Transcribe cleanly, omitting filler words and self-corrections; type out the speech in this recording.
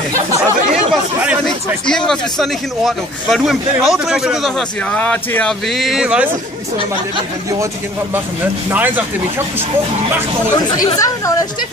Also irgendwas ist da nicht in Ordnung. Weil du im Auto so gesagt hast, ja, THW, weißt du. Ich so, hör mal, Debbie, wenn wir heute irgendwas machen, ne? Nein, sagt Debbie, ich hab gesprochen, die machen heute. Und ich sage noch, der Steffi.